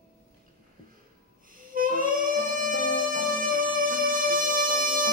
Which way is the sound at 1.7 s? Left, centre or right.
Right.